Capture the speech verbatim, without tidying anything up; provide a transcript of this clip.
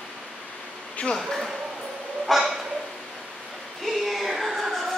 Come on. Up. Here.